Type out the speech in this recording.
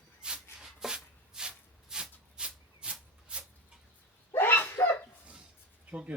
Çok.